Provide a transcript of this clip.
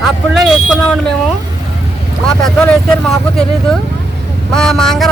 అప్పుల్లో వేసుకున్నామండి మేము. మా పెద్దోళ్ళు వేసారు, మాకు తెలీదు. మా మాంగారు.